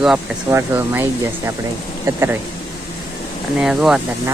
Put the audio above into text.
જો આપણે સવાર સવારમાં આવી ગયા છે આપણે ખેતરે અને જો અત્યારે.